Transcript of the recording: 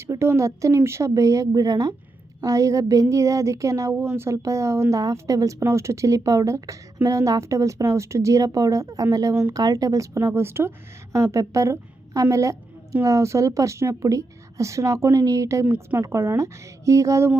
ಬಿಟ್ಟು ಒಂದು 10 ನಿಮಿಷ ಬೇಯಕ್ಕೆ ಬಿಡೋಣ. ಈಗ ಬೆಂದಿದೆ. ಅದಕ್ಕೆ ನಾವು ಒಂದು ಸ್ವಲ್ಪ ಒಂದು half table spoon ಆಗೋಷ್ಟು ಚಿಲ್ಲಿ ಪೌಡರ್, ಆಮೇಲೆ ಒಂದು half table spoon ಆಗೋಷ್ಟು ಜೀರಾ ಪೌಡರ್, ಆಮೇಲೆ ಒಂದು ಕಾಲು ಟೇಬಲ್ ಸ್ಪೂನ್ ಆಗೋಷ್ಟು ಪೆಪ್ಪರು, ಆಮೇಲೆ ಸ್ವಲ್ಪ ಅರಿಶಿನ ಪುಡಿ ಅಷ್ಟನ್ನು ಹಾಕ್ಕೊಂಡು ನೀಟಾಗಿ ಮಿಕ್ಸ್ ಮಾಡ್ಕೊಳ್ಳೋಣ. ಈಗ ಅದು.